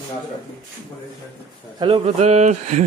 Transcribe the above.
Hello brother.